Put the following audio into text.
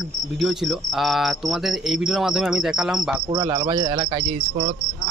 Video ছিল। তোমাদের এই ভিডিওর মাধ্যমে আমি দেখালাম বাঁকুড়া লালবাজার এলাকায় যে ইস্কন রথ।